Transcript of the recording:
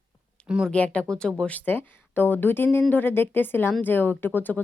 মুরগি একটা কুচো বসছে। তো 2-3 দিন ধরে দেখতেছিলাম যে ও একটু কুচো।